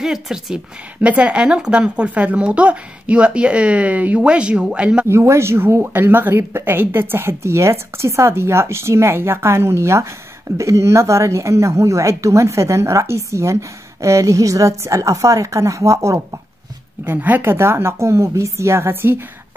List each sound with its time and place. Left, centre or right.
0.0 s speech: centre
1.0 s speech: centre
5.1 s a woman's voice: right
17.0 s speech: right